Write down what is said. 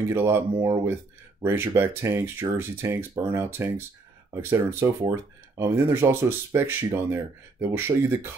Get a lot more with Razorback tanks, Jersey tanks, burnout tanks, et cetera and so forth. And then there's also a spec sheet on there that will show you the